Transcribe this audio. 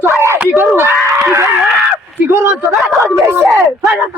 কি করু, কি করু, কি করু?